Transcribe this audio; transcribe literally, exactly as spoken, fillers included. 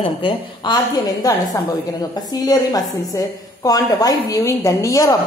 നമുക്ക് ആദ്യം എന്താണ് സംഭവിക്കുന്നത് നോക്കാം. Ciliary muscles con while viewing the near.